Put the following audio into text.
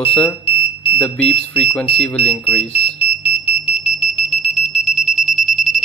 Closer, the beep's frequency will increase.